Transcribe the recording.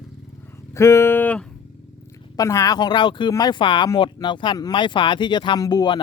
คือ ปัญหาของเราคือไม้ฝาหมดนะท่านไม้ฝาที่จะทำบัวนะ